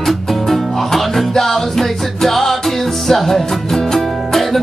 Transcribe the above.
$100 makes it dark inside. And the